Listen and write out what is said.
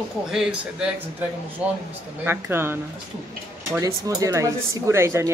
Correio, Sedex, entrega nos ônibus também. Bacana. Faz tudo. Olha esse modelo aí. Segura aí, Daniel.